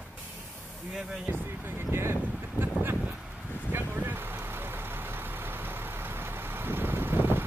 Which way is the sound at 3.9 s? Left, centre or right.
Right.